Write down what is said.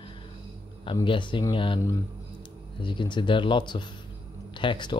I'm guessing, and as you can see, there are lots of text.